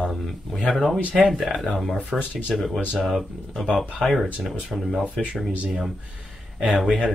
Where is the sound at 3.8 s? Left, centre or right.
Centre.